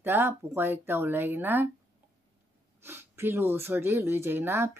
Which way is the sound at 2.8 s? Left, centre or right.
Right.